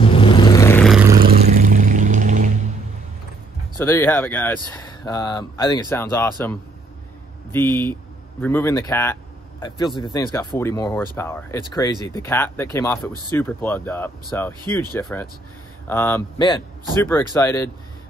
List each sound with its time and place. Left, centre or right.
0.0 s vehicle: centre
1.2 s vehicle: right
3.8 s speech: centre